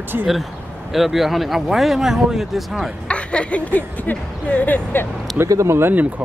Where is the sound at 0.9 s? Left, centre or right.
Centre.